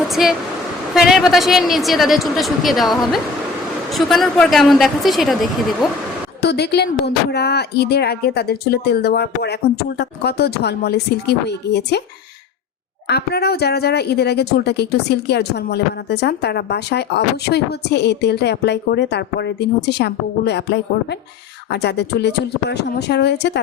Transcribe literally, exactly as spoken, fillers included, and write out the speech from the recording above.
হচ্ছে ফ্যানের বাতাসের নিচে তাদের চুলটা শুকিয়ে দেওয়া হবে। শুকানোর পর কেমন দেখাচ্ছে সেটা দেখিয়ে দেবো। তো দেখলেন বন্ধুরা, ঈদের আগে তাদের চুলে তেল দেওয়ার পর এখন চুলটা কত ঝলমলে সিল্কি হয়ে গিয়েছে। আপনারাও যারা যারা ঈদের আগে চুলটাকে একটু সিল্কি আর ঝলমলে বানাতে চান, তারা বাসায় অবশ্যই হচ্ছে এই তেলটা অ্যাপ্লাই করে তারপরের দিন হচ্ছে শ্যাম্পুগুলো অ্যাপ্লাই করবেন। আর যাদের চুলে চুল পড়ার সমস্যা রয়েছে তারা